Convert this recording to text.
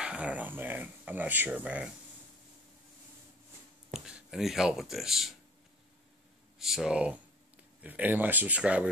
I don't know, man. I'm not sure, man. I need help with this. So, if any of my subscribers